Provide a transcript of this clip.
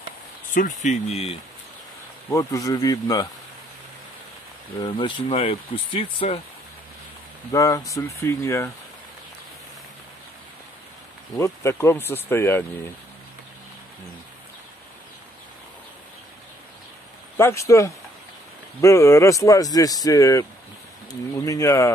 Сульфинии. Вот уже видно, начинает куститься, да, сульфиния. Вот в таком состоянии. Так что росла здесь у меня.